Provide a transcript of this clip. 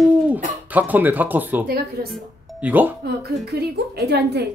다 컸네, 다 컸어. 내가 그렸어. 이거? 그리고 애들한테.